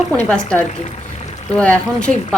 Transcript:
4:45 আর কি। তো এখন সেই।